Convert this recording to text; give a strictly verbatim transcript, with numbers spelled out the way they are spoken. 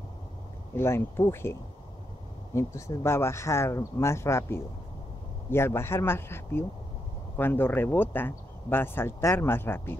La empuje. Entonces va a bajar más rápido. Y al bajar más rápido, cuando rebota, va a saltar más rápido.